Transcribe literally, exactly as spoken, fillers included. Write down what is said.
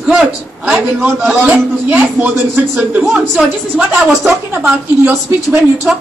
Good. I will not allow you to speak Yes. more than six sentences. Good. So this is what I was talking about in your speech when you talked.